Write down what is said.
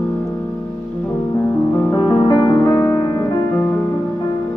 (no speech)